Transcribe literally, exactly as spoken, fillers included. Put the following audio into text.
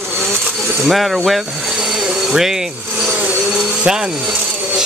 No matter weather, rain, sun.